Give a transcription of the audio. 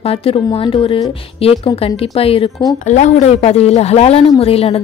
பார்த்துருமான்ற ஒரு ஏக்கம் கண்டிப்பாக இருக்கும். அல்லாஹுடைய பாதையில் ஹலாலான முறையில்.